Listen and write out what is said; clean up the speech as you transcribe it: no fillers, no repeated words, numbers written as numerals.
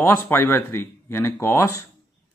Cos pi by 3 यानी cos।